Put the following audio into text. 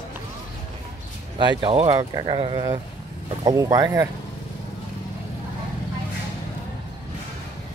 Đây chỗ các bà con buôn bán ha.